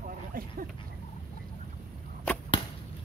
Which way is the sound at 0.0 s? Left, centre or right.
Right.